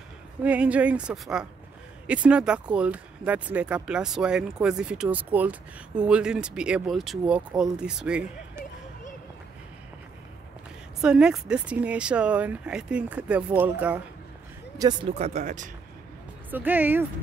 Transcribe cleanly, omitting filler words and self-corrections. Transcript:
We're enjoying so far. It's not that cold. That's like a plus one, because if it was cold, we wouldn't be able to walk all this way. So next destination, I think the Volga. Just look at that. So guys,